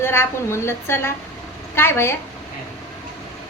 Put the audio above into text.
जर आपण म्हणलं चला काय भैया.